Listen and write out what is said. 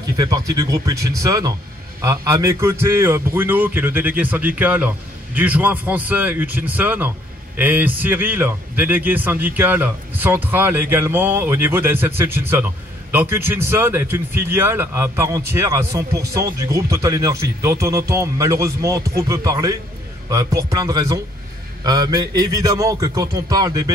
Qui fait partie du groupe Hutchinson. À mes côtés, Bruno, qui est le délégué syndical du joint français Hutchinson, et Cyril, délégué syndical central également au niveau de la SNC Hutchinson. Donc Hutchinson est une filiale à part entière à 100% du groupe TotalEnergies, dont on entend malheureusement trop peu parler, pour plein de raisons. Mais évidemment que quand on parle des